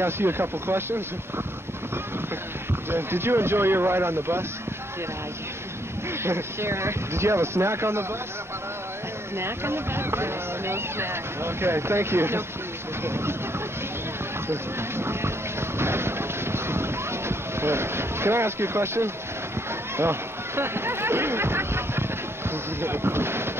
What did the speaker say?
Ask you a couple questions. Did you enjoy your ride on the bus? Did I? Sure. Did you have a snack on the bus? A snack on the bus? No, no snack. Okay, thank you. No food. Can I ask you a question? Oh.